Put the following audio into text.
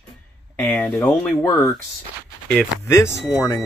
And it only works if this warning